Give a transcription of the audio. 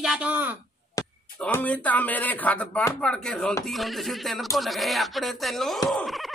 جا توں۔ توں وی تاں میرے خط پڑھ پڑھ کے روندی ہوندی سی، دن بھل گئے اپنے تینوں۔